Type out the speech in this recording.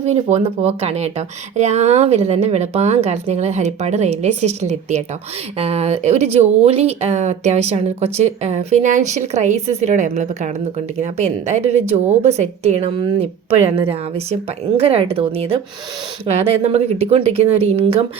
പോകുന്ന പോക്കാണ് കേട്ടോ. രാവിലെ തന്നെ വെളുപ്പാൻ കാലത്ത് ഞങ്ങൾ ഹരിപ്പാട് റെയിൽവേ സ്റ്റേഷനിലെത്തി കേട്ടോ. ഒരു ജോലി അത്യാവശ്യമാണ്. കുറച്ച് ഫിനാൻഷ്യൽ ക്രൈസിസിലൂടെ നമ്മളിപ്പോൾ കടന്നുകൊണ്ടിരിക്കുന്നത്. അപ്പോൾ എന്തായാലും ഒരു ജോബ് സെറ്റ് ചെയ്യണം എന്ന് ഇപ്പോഴാണ് ഒരു ആവശ്യം ഭയങ്കരമായിട്ട് തോന്നിയത്. അതായത് നമുക്ക് കിട്ടിക്കൊണ്ടിരിക്കുന്ന ഒരു ഇൻകം.